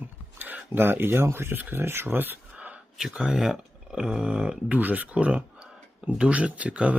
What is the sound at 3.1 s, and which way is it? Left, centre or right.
Speech, centre.